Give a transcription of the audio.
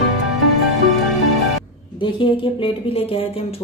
देखिए कि प्लेट भी लेके आए थे हम।